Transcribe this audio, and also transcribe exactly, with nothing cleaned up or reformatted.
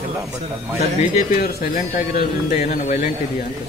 ಇಲ್ಲ, ಬಟ್ ಅದು sir, BJP ಅವರು ಸೈಲೆಂಟ್ ಆಗಿರೋದ್ರಿಂದ ಏನಾರ ವೈಲೆಂಟ್ ಇದೆಯಾ ಅಂತ?